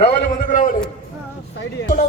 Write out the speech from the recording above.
రావాలి, ముందుకు రావాలి.